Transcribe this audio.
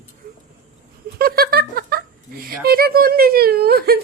এটা কোন দেশের ভূত?